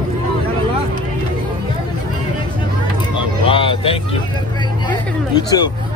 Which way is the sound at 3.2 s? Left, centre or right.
Centre.